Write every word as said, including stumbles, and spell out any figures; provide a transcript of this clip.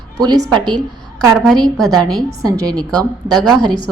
Police Patil कारभारी Bhadane, Sanjay Nikam, दगा हरिस्वामी.